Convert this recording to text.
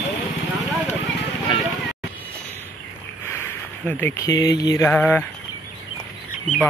तो देखिए ये रहा।